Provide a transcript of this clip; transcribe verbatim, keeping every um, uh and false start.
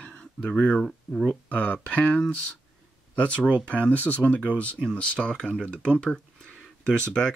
The rear uh, pans. That's a rolled pan. This is one that goes in the stock under the bumper. There's the back.